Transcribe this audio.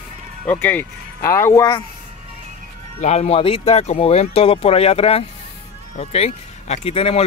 Ok, agua, las almohaditas, como ven todo por allá atrás. Ok, aquí tenemos.